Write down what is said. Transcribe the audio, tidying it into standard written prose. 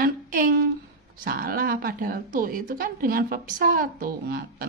ing. Salah, padahal to itu kan dengan verb 1 ngaten.